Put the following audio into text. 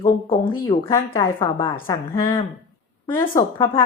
กงกงที่อยู่ข้างกายฝ่าบาทสั่งห้าม เมื่อศพพระ